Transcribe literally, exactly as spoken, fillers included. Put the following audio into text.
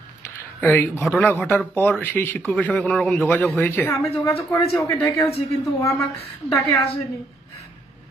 এই ঘটনা ঘটার পর সেই শিক্ষকের সঙ্গে কোনো রকম যোগাযোগ হয়েছে? আমি যোগাযোগ করেছি, ওকে ডেকেওছি, কিন্তু ও আমার ডাকে আসেনি।